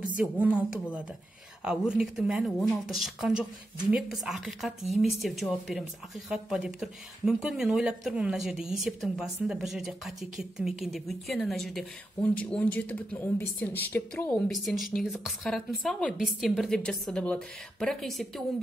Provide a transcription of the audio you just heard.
Бізде 16 болады. А өрнектің мәні 16 шыққан жоқ. Демек, біз ақиқат емес деп жауап береміз. Ақиқат па деп тұр. Мүмкін, мен ойлап тұрмын, мына жерде есептің басында бір жерде қате кетті ме екен деп. Өйткені мына жерде 17,15-тен 3 деп тұр ғой. 15-тен 3 негізі қысқаратын сан ғой, 5-тен 1 деп жазса да болады. Бірақ есепте.